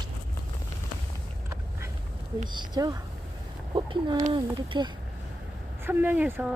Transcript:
보이시죠? 호피는 이렇게 선명해서.